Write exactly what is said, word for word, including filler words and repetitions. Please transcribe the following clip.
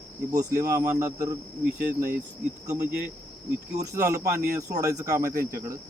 हे भोसले मामांना तर विषयच नाही. इतकं म्हणजे इतकी वर्ष झालं पाणी सोडायचं काम आहे त्यांच्याकडं.